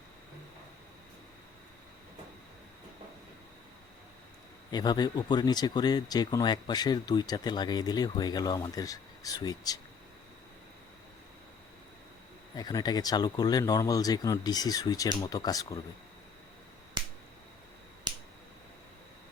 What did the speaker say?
এভাবে উপরে নিচে করে যে কোনো এক পাশের দুইটাতে লাগিয়ে দিলে হয়ে গেল আমাদের সুইচ। এখন এটাকে চালু করলে নর্মাল যে কোনো ডিসি সুইচের মতো কাজ করবে।